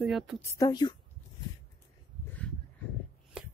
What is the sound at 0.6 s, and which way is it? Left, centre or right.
Speech, centre.